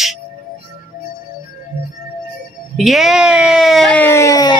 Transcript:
Yay!